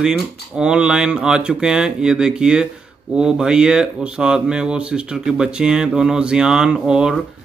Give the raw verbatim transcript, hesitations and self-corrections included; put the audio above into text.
Online आ चुके हैं। ये देखिए वो भाई है और साथ में वो सिस्टर के बच्चे हैं दोनों, जियान और।